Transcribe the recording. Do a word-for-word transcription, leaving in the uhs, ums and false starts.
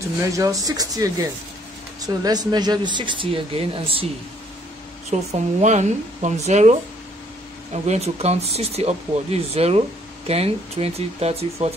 To measure sixty again. So let's measure the sixty again and see. So from one, from zero, I'm going to count sixty upward. This is zero, ten, twenty, thirty, forty.